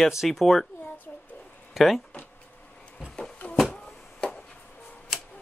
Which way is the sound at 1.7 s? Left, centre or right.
Centre.